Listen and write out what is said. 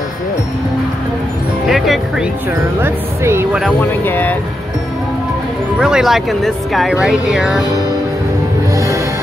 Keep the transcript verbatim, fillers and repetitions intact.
Pick a creature. Let's see what I want to get. I'm really liking this guy right here.